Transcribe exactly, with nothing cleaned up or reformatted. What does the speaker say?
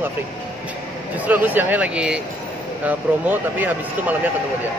Nggak free. Justru aku siangnya lagi uh, promo, tapi habis itu malamnya ketemu dia.